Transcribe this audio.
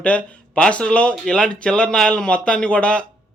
అంటే పాస్టర్లో ఇలాంటి చిల్లర నాయాలను మొత్తాన్ని కూడా.